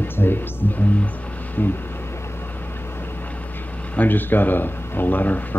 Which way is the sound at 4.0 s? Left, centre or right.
Left.